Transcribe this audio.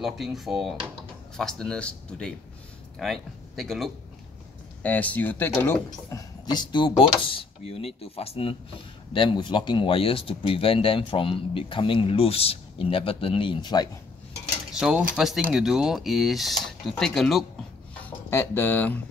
Locking for fasteners today. Alright, take a look. As you take a look, these two bolts, you need to fasten them with locking wires to prevent them from becoming loose inadvertently in flight. So first thing you do is to take a look at the